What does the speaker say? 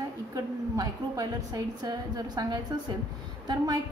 इकड मायक्रोपायलर साईडचं जर सांगायचं असेल तर.